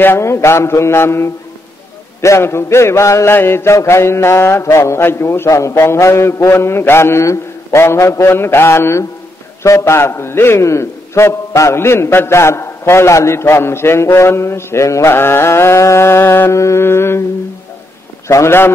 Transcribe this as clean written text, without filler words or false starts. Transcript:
ႁႅင်းၵၢမ်ႇထုၵ်ႇငမ်း တႅင်ႇထုၵ်ႇတေဝႃႈလႆႈ ၸဝ်ႈၶႆႈၼႃႈထွင်ႇ ဢၵျူဝ်းသွင်ႇ ပွင်ႁႂ်ႈၵူၼ်းၵၼ် ပွင်ႁႂ်ႈၵူၼ်းၵၢၼ် သူပ်းပၢၵ်ႇလိၼ်ႉ သူပ်းပၢၵ်ႇလိၼ်ႉပၸၢတ်ႈ ၶေႃးလၢတ်ႈလီထွမ်ႇ သဵင်ဢူၼ်းသဵင်ဝၢၼ် သွင်လမ်း